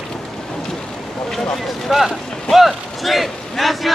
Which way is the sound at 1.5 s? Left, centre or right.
Centre.